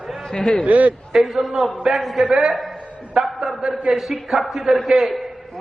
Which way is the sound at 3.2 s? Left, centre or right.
Centre.